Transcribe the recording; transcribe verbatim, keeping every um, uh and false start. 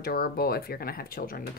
Durable if you're gonna have children to